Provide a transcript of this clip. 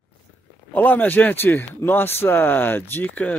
Olá, minha gente, nossa dica